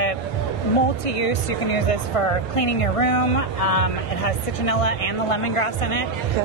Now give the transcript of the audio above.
Multi-use, you can use this for cleaning your room. It has citronella and the lemongrass in it.